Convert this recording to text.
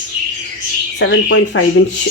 7.5 inch.